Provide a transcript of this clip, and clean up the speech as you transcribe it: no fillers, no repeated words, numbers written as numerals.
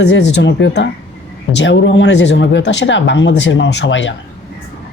জিয়ার যে জনপ্রিয়তা, জিয়াউর রহমানের যে জনপ্রিয়তা, সেটা বাংলাদেশের মানুষ সবাই জানে।